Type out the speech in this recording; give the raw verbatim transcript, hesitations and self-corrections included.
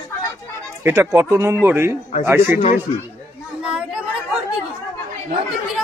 এটা কত নম্বরই আইসিডিএস? না, এটা মানে খড়দিঘি। নতুন।